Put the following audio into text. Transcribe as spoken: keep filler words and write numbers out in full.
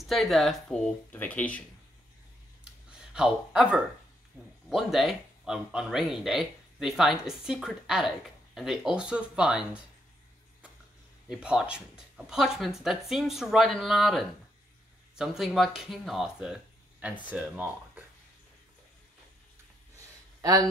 Stay there for the vacation. However, one day, on, on a rainy day, they find a secret attic, and they also find a parchment. A parchment that seems to write in Latin. Something about King Arthur and Sir Mark. And